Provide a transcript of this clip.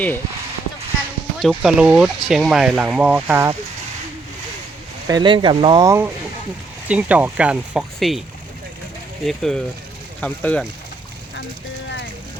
จุกกะรูดเชียงใหม่หลังมอครับ ไปเล่นกับน้อง จิ้งจอกกันฟ็อกซี่ นี่คือคำเตือน คำเตือน